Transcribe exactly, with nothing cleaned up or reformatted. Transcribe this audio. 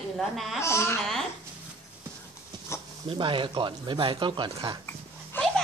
อยู่แล้วนะคนนี้นะ บ๊ายบายก่อนบ๊ายบายกล้องก่อนค่ะ